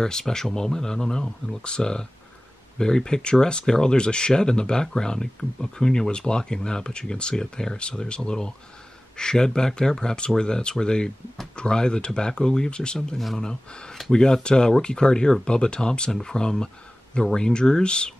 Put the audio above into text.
A special moment? I don't know. It looks very picturesque there. Oh, there's a shed in the background. Acuna was blocking that, but you can see it there. So there's a little shed back there, perhaps that's where they dry the tobacco leaves or something. I don't know. We got a rookie card here of Bubba Thompson from the Rangers.